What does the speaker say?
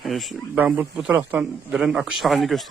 Ben bu taraftan derenin akış halini göstereyim.